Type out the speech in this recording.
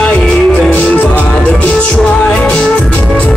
I even bother to try?